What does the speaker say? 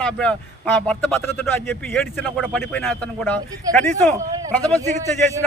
మా భర్త బతుకుతుడు అని చెప్పి ఏడిచినా కూడా పడిపోయిన అతను కూడా కనీసం ప్రథమ చికిత్స చేసిన.